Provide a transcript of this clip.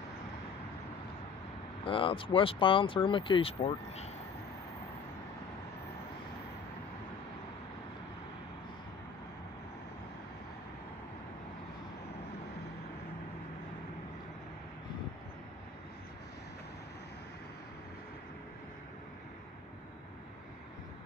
It's westbound through McKeesport.